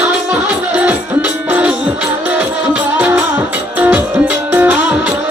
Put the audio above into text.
আমারে।